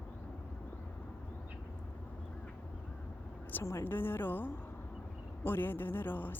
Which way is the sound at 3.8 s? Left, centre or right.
Left.